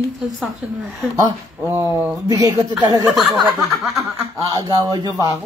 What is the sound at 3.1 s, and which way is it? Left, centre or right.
Snicker, centre.